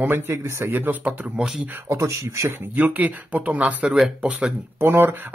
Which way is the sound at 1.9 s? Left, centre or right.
Right.